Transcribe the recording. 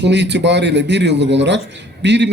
Sonu itibariyle bir yıllık olarak 1